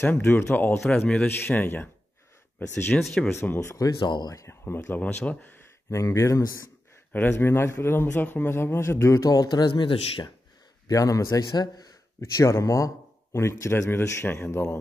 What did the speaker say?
Ham 4 6 razmerda tushgan ekan. Birisi женский, birisi мужской zal ekan. Hurmatli obunachilar, yana berimiz razmerini aytib o'tadigan bo'lsak, hurmatli obunachilar, 4 6 razmerda tushgan. Bu yonimiz esa 3,5 12 razmerda tushgan ekan.